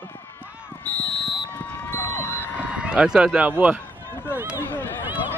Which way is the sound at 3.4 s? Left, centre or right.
Right.